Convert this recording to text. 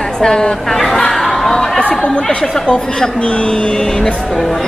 Sa Kapa. Oo. Kasi pumunta siya sa coffee shop ni Nestor.